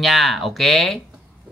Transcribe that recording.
Oke?